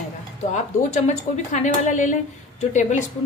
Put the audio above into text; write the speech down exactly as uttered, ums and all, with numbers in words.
तो आप दो चम्मच को भी खाने वाला ले लें, जो टेबल स्पून।